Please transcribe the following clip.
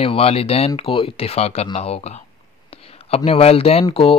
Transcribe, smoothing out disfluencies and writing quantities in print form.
वालिदैन को इत्तेफाक करना होगा। अपने वालिदैन को।